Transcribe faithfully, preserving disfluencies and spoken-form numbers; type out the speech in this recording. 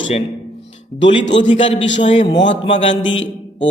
দলিত অধিকার বিষয়ে মহাত্মা গান্ধী।